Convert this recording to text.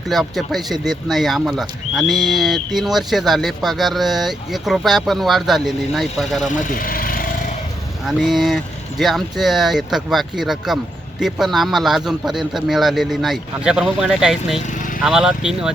क्लबचे पैसे देत नाही आम्हाला आणि 3 वर्षे झाले पगार 1 रुपया पण वाढ झालेली नाही पगारामध्ये आणि जे आमचे थकबाकी रक्कम ती पण आम्हाला अजूनपर्यंत मिळालेली नाही. आमच्या प्रमुख मागण्या काहीच नाही. आम्हाला तीन.